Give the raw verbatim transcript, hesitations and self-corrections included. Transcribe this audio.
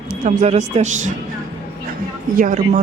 Там зараз теж ярмарок.